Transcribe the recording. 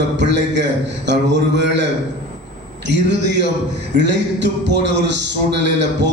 பிள்ளைங்க ஒருவேளை இருதயம் இளைத்து போன ஒரு சூழ்நிலையில.